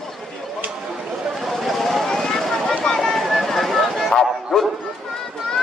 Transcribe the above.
Abdul.